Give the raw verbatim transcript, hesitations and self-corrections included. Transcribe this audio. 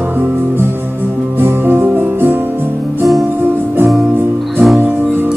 (no speech)